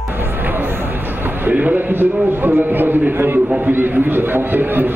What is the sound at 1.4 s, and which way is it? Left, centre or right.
A man's voice, right.